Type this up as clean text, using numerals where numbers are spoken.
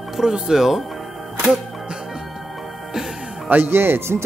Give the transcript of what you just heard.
풀어줬어요. 아, 이게 진짜.